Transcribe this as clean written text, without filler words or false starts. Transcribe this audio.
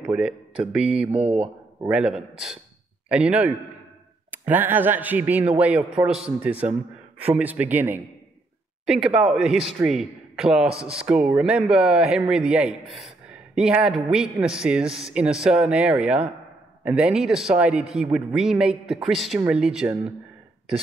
Put it, to be more relevant. And you know, that has actually been the way of Protestantism from its beginning. Think about the history class at school. Remember Henry VIII. He had weaknesses in a certain area, and then he decided he would remake the Christian religion to